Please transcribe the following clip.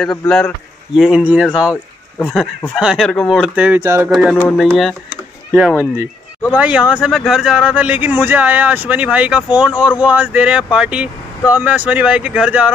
पे ब्लर, ये इंजीनियर साहब वायर को मोड़ते हुए बेचारा कोई अनुभव नहीं है। ये अमन जी। तो भाई यहाँ से मैं घर जा रहा था, लेकिन मुझे आया अश्वनी भाई का फ़ोन और वो आज दे रहे हैं पार्टी। तो अब मैं अश्वनी भाई के घर जा रहा हूँ।